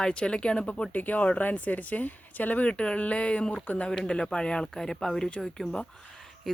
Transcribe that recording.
ആഴ്ചയിലൊക്കെയാണ് ഇപ്പോൾ പൊട്ടിക്കുക. ഓർഡർ അനുസരിച്ച് ചില വീട്ടുകളിൽ മുറുക്കുന്നവരുണ്ടല്ലോ പഴയ ആൾക്കാർ. അപ്പോൾ അവർ ചോദിക്കുമ്പോൾ.